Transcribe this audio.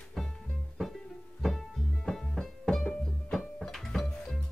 (no speech)